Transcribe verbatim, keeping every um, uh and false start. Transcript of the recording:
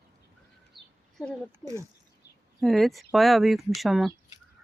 Kırılıp durur. Evet, bayağı büyükmüş ama.